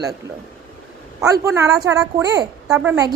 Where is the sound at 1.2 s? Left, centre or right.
Centre.